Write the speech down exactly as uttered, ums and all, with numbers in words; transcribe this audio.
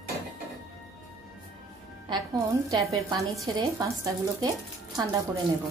এখন ট্যাপের পানি ছেড়ে পাস্তাগুলোকে ঠান্ডা করে নেব।